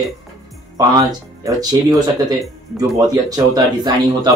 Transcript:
5 या 6 भी हो सकते थे, जो बहुत ही अच्छा होता, डिजाइनिंग होता।